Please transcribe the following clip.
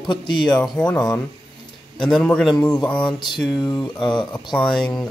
Put the horn on, and then we're going to move on to applying